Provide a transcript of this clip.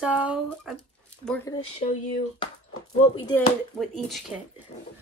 So we're gonna show you what we did with each kit.